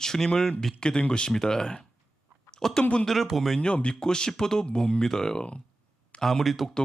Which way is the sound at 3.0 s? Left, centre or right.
Centre.